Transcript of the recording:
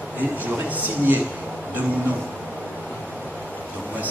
Et j'aurais signé de mon nom. Donc moi,